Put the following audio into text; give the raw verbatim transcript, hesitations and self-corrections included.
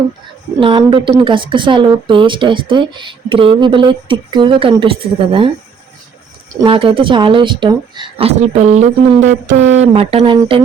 నానబెట్టిన గసగసాలు పేస్ట్ వేస్తే గ్రేవీ భలే థిక్గా కనిపిస్తుంది కదా. నాకైతే చాలా ఇష్టం. అసలు పెళ్ళికి ముందైతే మటన్ అంటే.